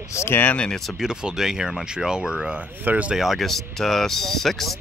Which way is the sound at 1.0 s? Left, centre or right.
Centre.